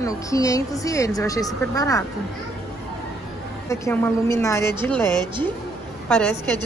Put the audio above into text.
500 ienes, eu achei super barato. Essa aqui é uma luminária de LED, parece que é de